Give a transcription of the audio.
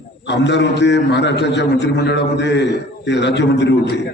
आमदार होते, महाराष्ट्राच्या मंत्रिमंडळामध्ये ते राज्यमंत्री होते.